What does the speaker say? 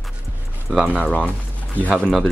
If I'm not wrong. You have another